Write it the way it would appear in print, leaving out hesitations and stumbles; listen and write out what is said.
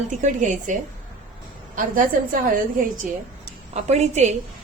तिखट घ्यायचे, अर्धा चमचा हळद घ्यायची आहे. आपण इथे.